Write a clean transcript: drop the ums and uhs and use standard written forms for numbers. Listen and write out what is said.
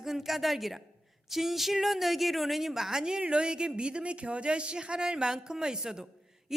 까닭이라. 진실로 너에게 이르노니 만일 너에게 믿음의 겨자씨 하나일 만큼만 있어도.